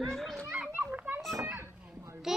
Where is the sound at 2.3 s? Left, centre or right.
Centre.